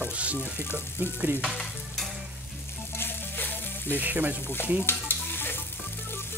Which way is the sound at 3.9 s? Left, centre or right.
Right.